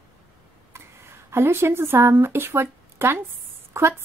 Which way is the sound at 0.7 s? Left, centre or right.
Right.